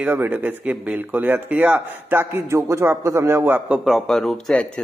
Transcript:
Video के इसके बिल्कुल याद कीजिएगा ताकि जो कुछ आपको समझा वो आपको प्रॉपर रूप से अच्छे।